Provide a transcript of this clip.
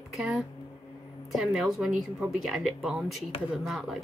Care. 10 mils when you can probably get a lip balm cheaper than that, like.